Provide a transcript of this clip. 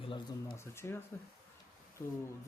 খেলার জন্য আছে, ঠিক আছে। তো।